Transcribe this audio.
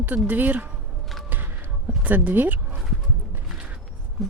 Тут двір. Це двір.